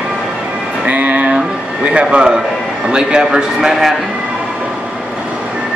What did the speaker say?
And we have a Lake Ave versus Manhattan.